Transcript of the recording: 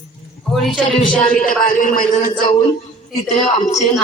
होळीच्या दिवशी आम्ही त्या बालवीर मैदानात जाऊन तिथे आमचे.